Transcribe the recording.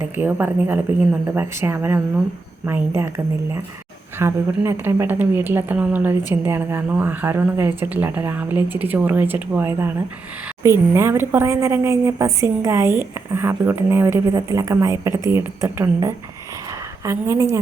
എന്തൊക്കെയോ പറഞ്ഞ് കളിപ്പിക്കുന്നുണ്ട്. പക്ഷേ അവനൊന്നും മൈൻഡാക്കുന്നില്ല. ഹാപ്പിക്കുട്ടൻ എത്രയും പെട്ടെന്ന് വീട്ടിലെത്തണമെന്നുള്ളൊരു ചിന്തയാണ്. കാരണം ആഹാരമൊന്നും കഴിച്ചിട്ടില്ല കേട്ടോ. രാവിലെ ഇച്ചിരി ചോറ് കഴിച്ചിട്ട് പോയതാണ്. പിന്നെ അവർ കുറേ നേരം കഴിഞ്ഞപ്പോൾ സിങ്കായി. ഹാപ്പിക്കുട്ടനെ ഒരു വിധത്തിലൊക്കെ മയപ്പെടുത്തി എടുത്തിട്ടുണ്ട്. അങ്ങനെ.